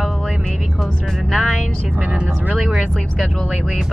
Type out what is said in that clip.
Probably maybe closer to 9. She's been in this really weird sleep schedule lately.